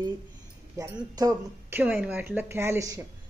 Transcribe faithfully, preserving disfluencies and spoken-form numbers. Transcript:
ఎంతో ముఖ్యమైన వాటిలో కాల్షియం.